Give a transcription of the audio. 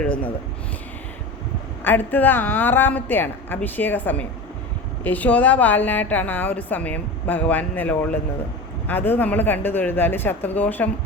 തൊഴുന്നത്. അടുത്തത് ആറാമത്തെയാണ് അഭിഷേക സമയം. യശോദാ ബാലനായിട്ടാണ് ആ ഒരു സമയം ഭഗവാൻ നിലകൊള്ളുന്നത്. അത് നമ്മൾ കണ്ടു തൊഴുതാൽ ശത്രുദോഷം.